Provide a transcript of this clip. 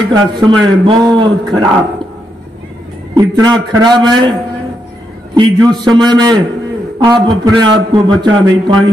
का समय बहुत खराब, इतना खराब है कि जो समय में आप अपने आप को बचा नहीं पाएंगे।